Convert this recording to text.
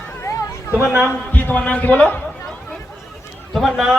তোমার নাম কি? তোমার নাম কি বলো? তোমার নাম?